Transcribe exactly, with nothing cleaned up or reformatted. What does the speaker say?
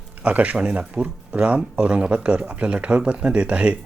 आकाशवाणी नागपूर, राम औरंगाबादकर आपल्याला ठळक बातम्या देत आहे.